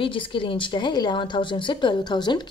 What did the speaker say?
जिसकी रेंज क्या है 11,000 से 12,000।